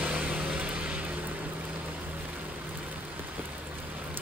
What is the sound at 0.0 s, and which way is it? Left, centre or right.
Vehicle, right.